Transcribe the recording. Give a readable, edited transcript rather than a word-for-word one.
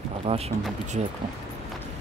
По вашему бюджету.